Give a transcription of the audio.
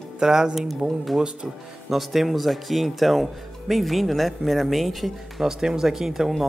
trazem bom gosto. Nós temos aqui então, bem-vindo, né? Primeiramente, nós temos aqui então o